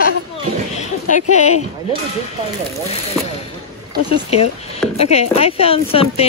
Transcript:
Okay. I never did find that one thing I was looking for. This is cute. Okay, I found something.